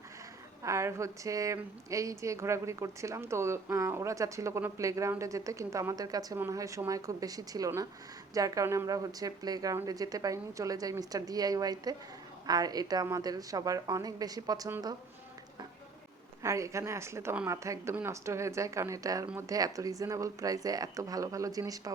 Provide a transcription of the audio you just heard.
আর হচ্ছে এই যে ঘোরাঘুরি করছিলাম, তো ওরা চাচ্ছিল কোনো প্লেগ্রাউন্ডে যেতে, কিন্তু আমাদের কাছে মনে হয় সময় খুব বেশি ছিল না, যার কারণে আমরা হচ্ছে প্লেগ্রাউন্ডে যেতে পারিনি, চলে যাই মিস্টার ডিআইওয়াইতে। আর এটা আমাদের সবার অনেক বেশি পছন্দ। আর এখানে আসলে তো আমার মাথা একদমই নষ্ট হয়ে যায়, কারণ এটার মধ্যে এত রিজনেবল প্রাইসে এত ভালো ভালো জিনিস পাওয়া।